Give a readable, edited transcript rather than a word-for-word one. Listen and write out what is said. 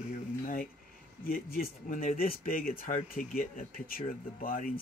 Here we might get, just when they're this big, it's hard to get a picture of the body.